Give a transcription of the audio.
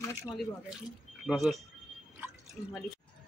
बस मली भए। बस। मली।